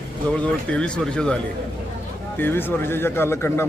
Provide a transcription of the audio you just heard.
जवळजवळ 23 वर्ष झाले. 23 वर्षाच्या कालखंडामध्ये.